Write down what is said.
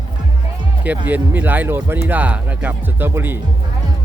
เครปเย็นมีหลายโหลดวานิลานะครับสตรอเบอรี่